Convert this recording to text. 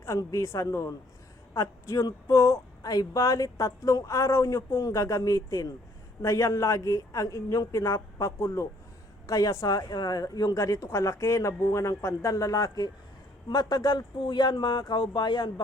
Ang bisa nun. At yun po ay bali 3 araw nyo pong gagamitin na yan lagi ang inyong pinapakulo. Kaya sa yung ganito kalaki na bunga ng pandan lalaki, matagal po yan, mga kaubayan.